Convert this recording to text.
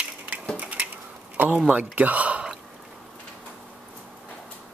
Oh my god.